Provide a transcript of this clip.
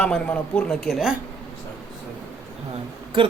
मामाने मला पूर्ण केलं. हां, कर.